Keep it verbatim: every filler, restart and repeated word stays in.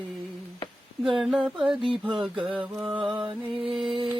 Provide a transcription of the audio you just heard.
ഗണപതി ഭഗവാനേ.